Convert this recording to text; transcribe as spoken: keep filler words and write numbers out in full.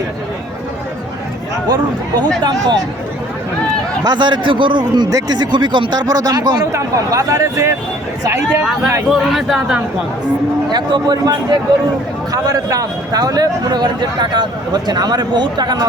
গরুর বহুত দাম কম। বাজারে তো গরু দেখতেছি খুবই কম, তারপরেও দাম কম। তারপরেও দাম কম। বাজারে যে চাহিদা নাই, গরুর দাম কম। এত পরিমাণ যে গরুর খাবারের দাম, তাহলে মনে করেন যে টাকা হচ্ছে না। আমার বহুত টাকা।